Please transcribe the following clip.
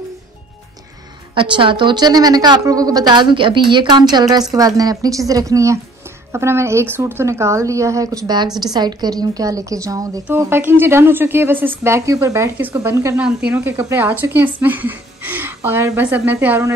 अच्छा तो चलें, मैंने कहा आप लोगों को बता दूं कि अभी ये काम चल रहा है, इसके बाद मैंने अपनी चीज़ें रखनी है। अपना मैंने एक सूट तो निकाल लिया है, कुछ बैग्स डिसाइड कर रही हूँ क्या लेके जाऊँ। देखो तो पैकिंग जी डन हो चुकी है, बस इस बैग के ऊपर बैठ के इसको बंद करना। हम तीनों के कपड़े आ चुके हैं इसमें और बस अब मैं तैयार होने।